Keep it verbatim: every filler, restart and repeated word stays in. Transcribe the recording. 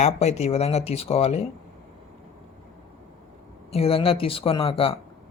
Cap అయితే ఈ విధంగా తీసుకోవాలి. ఈ విధంగా తీసుకున్నాక.